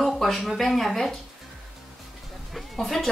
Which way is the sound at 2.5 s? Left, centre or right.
Centre.